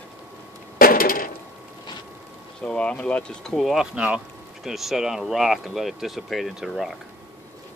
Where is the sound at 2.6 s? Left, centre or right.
Centre.